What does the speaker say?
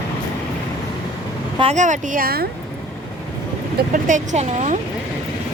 తాగావా టీయా? దుప్పటి తెచ్చాను.